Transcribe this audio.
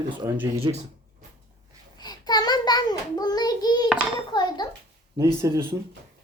Önce yiyeceksin. Tamam, ben bunu içine koydum. Ne hissediyorsun?